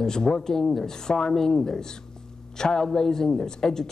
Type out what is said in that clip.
There's working, there's farming, there's child raising, there's education.